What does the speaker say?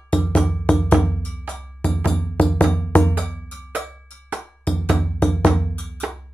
(no speech)